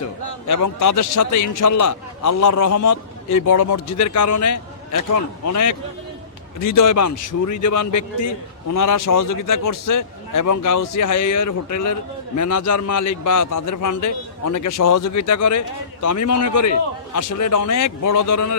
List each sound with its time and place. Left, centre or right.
0.4 s a man's voice: left